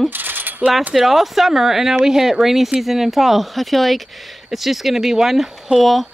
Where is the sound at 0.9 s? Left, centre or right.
Centre.